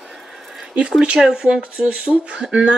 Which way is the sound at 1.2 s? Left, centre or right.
Centre.